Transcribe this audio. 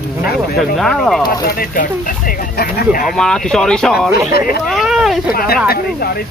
Dengar lho. Oh, malah disori-sori. Wah, saudara.